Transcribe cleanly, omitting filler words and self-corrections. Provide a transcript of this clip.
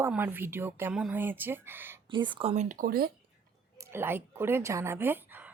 আমার ভিডিও কেমন হয়েছে প্লিজ কমেন্ট করে, লাইক করে জানাবে।